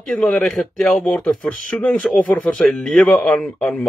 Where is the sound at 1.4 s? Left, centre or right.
Left.